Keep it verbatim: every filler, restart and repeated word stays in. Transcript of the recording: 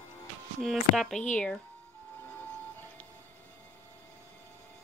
I'm gonna stop it here.